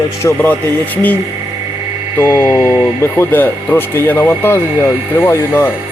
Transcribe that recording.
Якщо брати ячмінь, то виходить, трошки є навантаження, відкриваю на